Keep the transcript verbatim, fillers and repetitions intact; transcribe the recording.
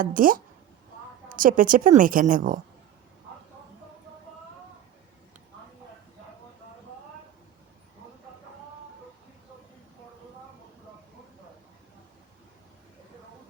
দিয়ে চেপে চেপে মেখে নেব।